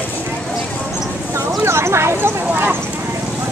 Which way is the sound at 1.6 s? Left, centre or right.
Right.